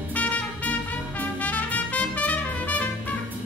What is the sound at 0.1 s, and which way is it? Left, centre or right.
Music, left.